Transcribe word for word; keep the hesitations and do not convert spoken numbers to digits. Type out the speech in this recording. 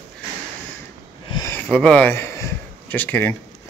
Bye-bye. Just kidding.